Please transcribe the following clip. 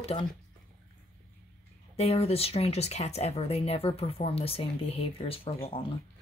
Done. They are the strangest cats ever. They never perform the same behaviors for long.